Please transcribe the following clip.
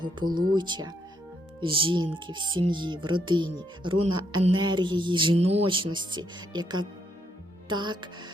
Благополуччя жінки в сім'ї, в родині, руна енергії жіночності, яка так